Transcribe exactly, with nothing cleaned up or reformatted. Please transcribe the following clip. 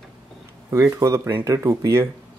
Wait for the printer to appear.